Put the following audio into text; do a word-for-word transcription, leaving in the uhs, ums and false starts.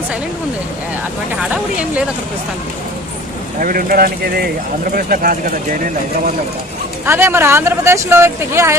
సైలెంట్గా ఉంది. అటువంటి హడావుడి ఏం లేదు అక్కడ ప్రస్తుతానికి. ఆవిడ ఉండడానికి ఇది ఆంధ్రప్రదేశ్లో కాదు కదా, జైన్ అయింది హైదరాబాద్లో కదా. అదే మరి, ఆంధ్రప్రదేశ్లో వ్యక్తికి.